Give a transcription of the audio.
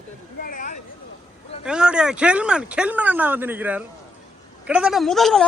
எங்களுடைய கெல்மன் அண்ணா வந்து நிற்கிறார். கிட்டத்தட்ட முதல்.